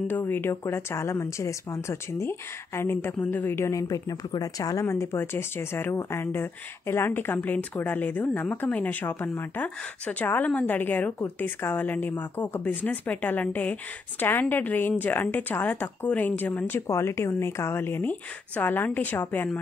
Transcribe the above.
ముందు వీడియో కూడా చాలా మంచి రెస్పాన్స్ వచ్చింది. అండ్ ఇంతకుముందు వీడియో నేను పెట్టినప్పుడు కూడా చాలామంది పర్చేస్ చేశారు. అండ్ ఎలాంటి కంప్లైంట్స్ కూడా లేదు, నమ్మకమైన షాప్ అనమాట. సో చాలామంది అడిగారు కుర్తీస్ కావాలండి మాకు, ఒక బిజినెస్ పెట్టాలంటే స్టాండర్డ్ రేంజ్ అంటే చాలా తక్కువ రేంజ్ మంచి క్వాలిటీ ఉన్నాయి కావాలి అని. సో అలాంటి షాపే అనమాట.